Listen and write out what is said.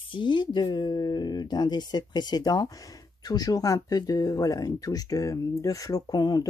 Ici, d'un des sets précédents, toujours un peu de, voilà, une touche de flocons.